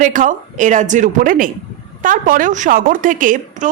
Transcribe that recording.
রেখাও এ রাজ্যের উপরে নেই। তারপরেও সাগর থেকে।